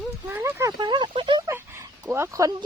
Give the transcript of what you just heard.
มาแล้วค่ะมาแล้วอุ๊ยอุ๊ยกลัวคน